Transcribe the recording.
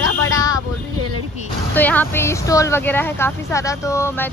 बड़ा बड़ा बोल रही है लड़की। तो यहाँ पे स्टॉल वगैरह है काफ़ी सारा, तो मैं।